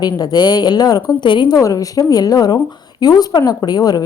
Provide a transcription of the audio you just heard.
அப்படின்றது எல்லோருக்கும் தெரிந்த ஒரு விஷயம், எல்லோரும் யூஸ் பண்ணக்கூடிய ஒரு.